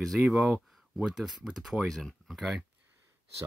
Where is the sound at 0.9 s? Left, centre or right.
Centre.